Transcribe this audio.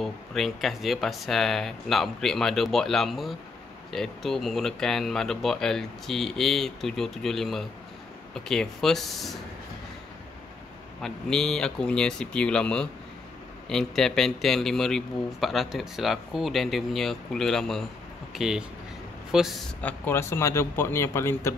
Ringkas je pasal nak upgrade motherboard lama, iaitu menggunakan motherboard LGA 775. Okay, first ni aku punya CPU lama, Intel Pentium 5400 silap aku, dan dia punya cooler lama. Okay, first aku rasa motherboard ni yang paling.